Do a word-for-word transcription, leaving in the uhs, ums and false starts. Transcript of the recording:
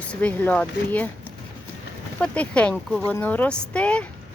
Виглядує. Потихеньку воно росте.